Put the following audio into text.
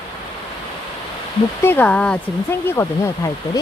목대가 지금 생기거든요, 다육들이.